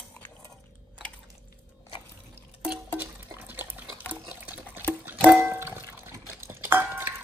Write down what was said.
(no speech)